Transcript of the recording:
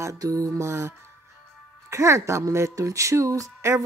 I do my current, I'm gonna let them choose every.